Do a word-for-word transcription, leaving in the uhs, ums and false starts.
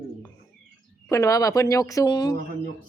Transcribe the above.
เพิ่นว่าว่าเพิ่นยกซุง เพราะว่าเพิ่นยก